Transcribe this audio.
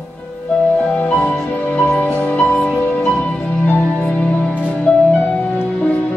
(no speech)